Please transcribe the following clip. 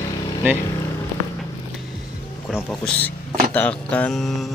Nih, kurang fokus. Kita akan